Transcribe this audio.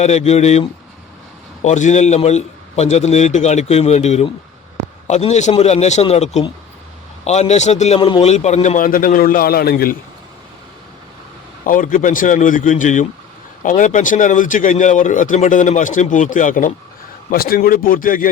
രേഖയുടെയും original നമ്മൾ പഞ്ചായത്തിൽ നേരിട്ട് കാണിക്കുകയും വേണ്ടി വരും. അതിനുശേഷം ഒരു അന്വേഷണം നടക്കും. ആ അന്വേഷണത്തിൽ നമ്മൾ മുകളിൽ പറഞ്ഞ മാനദണ്ഡങ്ങളുള്ള ആളാണെങ്കിൽ അവർക്ക് പെൻഷൻ അനുവദിക്കുകയും ചെയ്യും. അങ്ങനെ പെൻഷൻ അനുവദിച്ചു കഴിഞ്ഞാൽ അവർ എത്രയും പെട്ടെന്ന് തന്നെ മസ്റ്ററിങ് പൂർത്തിയാക്കണം. മസ്റ്ററിങ് കൂടി പൂർത്തിയാക്കി.